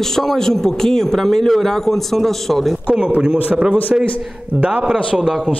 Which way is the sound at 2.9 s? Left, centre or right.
Right.